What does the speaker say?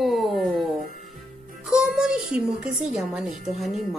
¿Cómo dijimos que se llaman estos animales?